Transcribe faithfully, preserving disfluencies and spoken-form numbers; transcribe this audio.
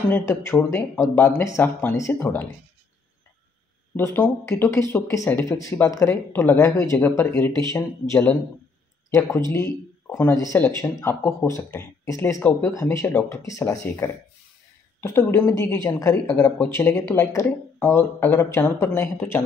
Minute तक छोड़ दें और बाद में साफ पानी से धो डालें। दोस्तों, कीटोकेस सोप के साइड इफ़ेक्ट्स की बात करें तो लगाए हुए जगह पर इरिटेशन, जलन या खुजली होना जैसे लक्षण आपको हो सकते हैं, इसलिए इसका उपयोग हमेशा डॉक्टर की सलाह से ही करें। दोस्तों, वीडियो में दी गई जानकारी अगर आपको अच्छी लगे तो लाइक करें और अगर आप चैनल पर नए हैं तो चैनल।